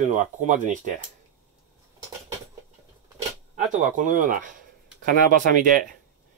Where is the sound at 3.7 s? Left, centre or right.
Right.